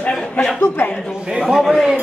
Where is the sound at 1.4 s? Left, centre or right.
Centre.